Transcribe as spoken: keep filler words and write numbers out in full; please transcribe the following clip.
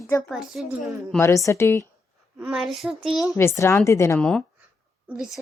సిద్ధపరచు దినము. మరుసటి మరుసటి విశ్రాంతి దినము. విశ్రాంతి.